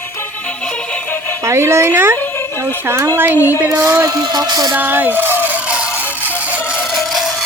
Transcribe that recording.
ไปเลยนะ เจ้าช้างไล่หนีไปเลยพี่คอกโคได